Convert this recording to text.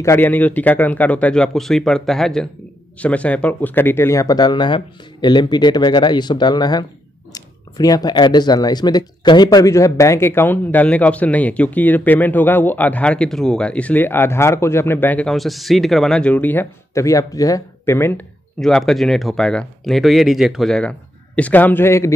Card यानी जो टीकाकरण कार्ड होता है जो आपको सुई पड़ता है समय समय पर, उसका डिटेल यहाँ पर डालना है। LMP date वगैरह ये सब डालना है। फिर यहाँ पर एड्रेस डालना है। इसमें देख कहीं पर भी जो है बैंक अकाउंट डालने का ऑप्शन नहीं है, क्योंकि ये जो पेमेंट होगा वो आधार के थ्रू होगा, इसलिए आधार को जो अपने बैंक अकाउंट से सीड करवाना जरूरी है, तभी आप जो है पेमेंट जो आपका जनरेट हो पाएगा, नहीं तो ये रिजेक्ट हो जाएगा। इसका हम जो है एक